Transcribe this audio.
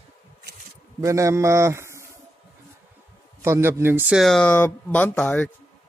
Bên em toàn nhập những xe bán tải.